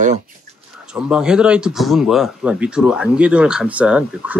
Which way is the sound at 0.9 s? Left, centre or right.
Centre.